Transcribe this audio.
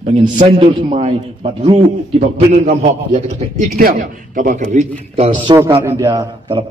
ba ngin saiñdur thymmai bad ruh kiba pyndonkam hok ïa kata ka iktiar kaba ka ri ka sorkar India ka la.